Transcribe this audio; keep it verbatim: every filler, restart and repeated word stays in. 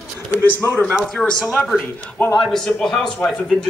But Miss Motormouth, you're a celebrity, while I'm a simple housewife of.